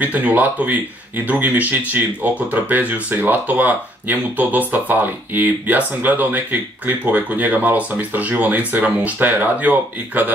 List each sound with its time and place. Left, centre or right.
0.0 s speech: right